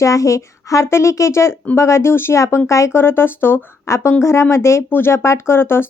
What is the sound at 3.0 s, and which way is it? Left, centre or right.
Speech, left.